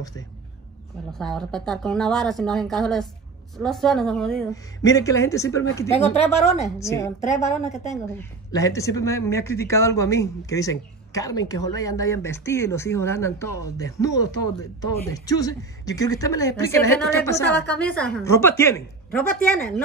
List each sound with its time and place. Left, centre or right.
1.1 s a woman's voice: centre
6.8 s speech: centre
7.4 s a woman's voice: left
7.9 s speech: centre